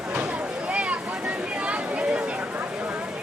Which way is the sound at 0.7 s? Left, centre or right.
Right.